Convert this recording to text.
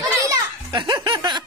Kandila.